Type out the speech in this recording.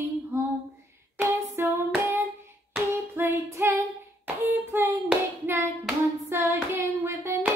Home. This old man, he played 10, he played knick-knack once again with a